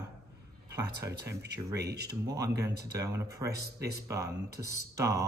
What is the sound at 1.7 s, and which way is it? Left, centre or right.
Speech, right.